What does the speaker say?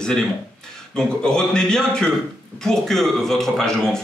éléments. Donc retenez bien que pour que votre page de vente